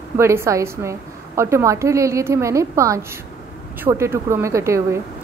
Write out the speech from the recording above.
बड़े साइज़ में, और टमाटर ले लिए थे मैंने 5 छोटे टुकड़ों में कटे हुए।